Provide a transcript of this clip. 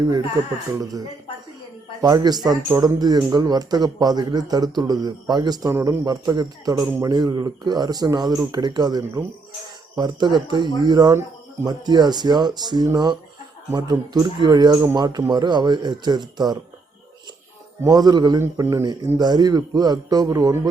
எடுக்கப்பட்டுள்ளது. பாகிஸ்தான் தொடர்ந்து எங்கள் வர்த்தக பாதைகளை தடுத்துள்ளது. பாகிஸ்தானுடன் வர்த்தகத்தை தொடரும் வணிகர்களுக்கு அரசின் ஆதரவு கிடைக்காது என்றும், வர்த்தகத்தை ஈரான், மத்திய ஆசியா, சீனா மற்றும் துருக்கி வழியாக மாற்றுமாறு அவர் எச்சரித்தார். மோதல்களின் பின்னணி. இந்த அறிவிப்பு அக்டோபர் 9.